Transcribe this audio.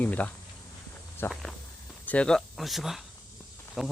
입니다. 자, 제가 봐.